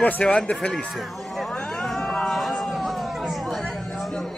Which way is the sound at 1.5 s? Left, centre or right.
Centre.